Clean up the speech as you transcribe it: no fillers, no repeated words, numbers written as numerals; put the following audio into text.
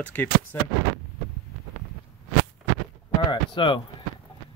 Let's keep it simple. Alright, so